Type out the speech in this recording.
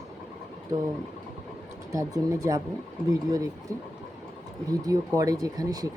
তো তার জন্যে যাব ভিডিও দেখতে, ভিডিও করে যেখানে।